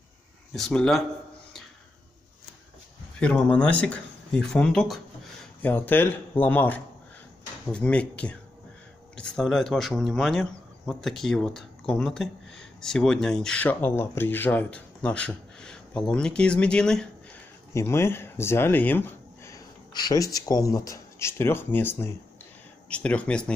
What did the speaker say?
Бисмилля. Фирма Манасик и Фундук и отель Ламар в Мекке представляют вашему вниманию вот такие вот комнаты. Сегодня, иншаллах, приезжают наши паломники из Медины, и мы взяли им 6 комнат, четырехместные. Четырехместные.